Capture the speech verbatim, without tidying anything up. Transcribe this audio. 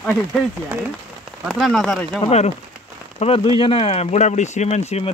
अहिले फेरि चिया होइन, खतरा नसा रहेछ। तपाईँहरू तपाईँहरू दुईजना बुढाबुढी श्रीमान श्रीमती।